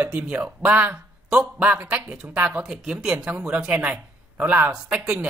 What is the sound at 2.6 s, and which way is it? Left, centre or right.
Speech, centre.